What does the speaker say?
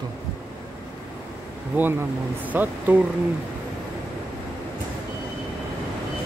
Вон он, Сатурн.